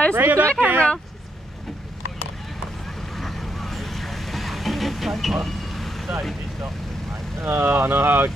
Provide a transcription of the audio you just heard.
Bring it back camera. Oh no.